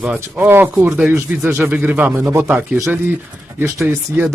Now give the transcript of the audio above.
O kurde, już widzę, że wygrywamy. No bo tak, jeżeli jeszcze jest jeden.